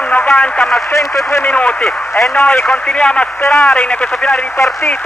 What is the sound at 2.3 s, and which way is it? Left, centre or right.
Speech, left.